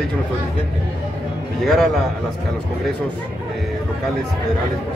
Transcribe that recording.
Dicho nuestro dirigente, de llegar a los congresos locales y federales.